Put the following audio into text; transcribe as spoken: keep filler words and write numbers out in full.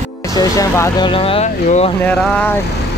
Station பார்த்துக்கொள்ளுங்க. இவ்வளோ நேரம்.